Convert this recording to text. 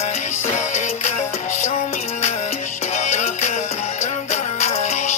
Wake up, show me love. Wake up, girl, I'm gonna ride.